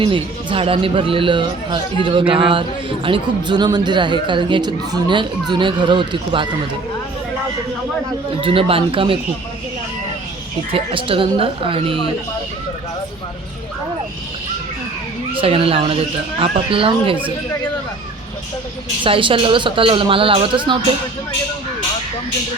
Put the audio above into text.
नाही, झाडांनी भरलेलं, हिरवगार आणि खूप जुनं मंदिर आहे, कारण की याच्यात जुन्या जुन्या घरं होती खूप आतमध्ये, जुनं बांधकाम आहे खूप. इथे अष्टगंध आणि सगळ्यांना लावण्यात येतं, आपापलं लावून घ्यायचं. साईशाला लावलं, स्वतः लावलं, मला लावतच नव्हते.